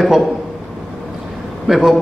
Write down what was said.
พบ ไม่พบ